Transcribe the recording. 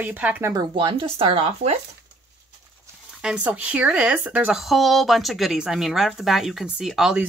You pack number 1 to start off with. And so here it is. There's a whole bunch of goodies. I mean, right off the bat, you can see all these